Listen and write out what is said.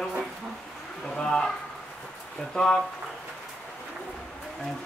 De pahn doadoahk en.